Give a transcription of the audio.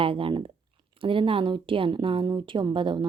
ബാഗാണിത്. അതിന് 409.